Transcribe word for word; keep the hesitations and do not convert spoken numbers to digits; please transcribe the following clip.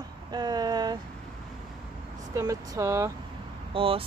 Eh, skal vi ta og